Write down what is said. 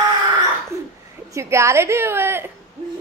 You gotta do it.